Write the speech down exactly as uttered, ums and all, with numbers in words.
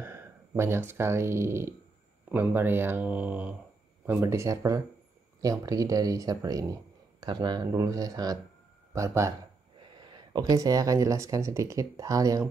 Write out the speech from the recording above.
Banyak sekali member yang member di server yang pergi dari server ini karena dulu saya sangat barbar. Oke, saya akan jelaskan sedikit hal yang